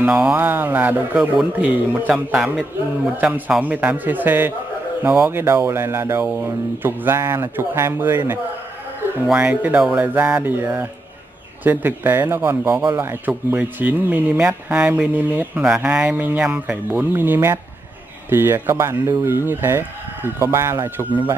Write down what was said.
Nó là động cơ 4 thì 180 168 cc. Nó có cái đầu này là đầu trục ra là trục 20 này. Ngoài cái đầu này ra thì trên thực tế nó còn có cái loại trục 19 mm, 20 mm và 25,4 mm. Thì các bạn lưu ý như thế, thì có ba loại trục như vậy.